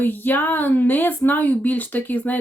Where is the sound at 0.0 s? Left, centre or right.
Left.